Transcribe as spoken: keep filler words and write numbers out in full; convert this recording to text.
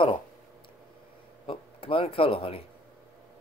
Cuddle. Oh, come on and cuddle, honey.